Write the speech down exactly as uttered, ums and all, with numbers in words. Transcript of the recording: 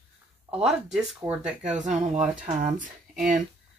A lot of discord that goes on a lot of times. And